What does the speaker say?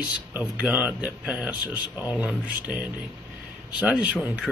Of God that passes all understanding. So I just want to encourage